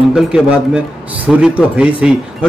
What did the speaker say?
मंगल के बाद में सूर्य तो है ही सही, और।